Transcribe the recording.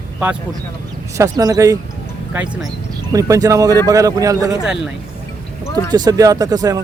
5 फूट. शासनानं काही? काहीच नाही. कोणी पंचनामा वगैरे बघायला कोणी आलं का? कोणीच आलं नाही. तुमचे सध्या आता कसं आहे मग?